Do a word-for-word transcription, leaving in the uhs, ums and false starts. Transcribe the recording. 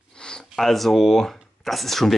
Also, das ist schon